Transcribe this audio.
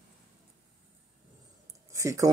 Fica.